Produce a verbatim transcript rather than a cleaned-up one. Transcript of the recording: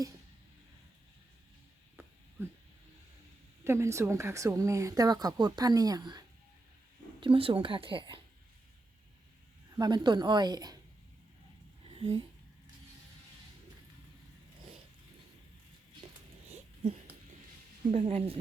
แต่มันสูงคักสูงแน่แต่ว่าข้าวโพดพันธุ์นี่หยัง จะมันสูงคักแค่ ว่ามันต้นอ้อย เฮ้ย เบิ่งอัน